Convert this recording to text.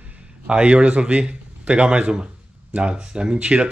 Aí eu resolvi pegar mais uma. Não, é mentira.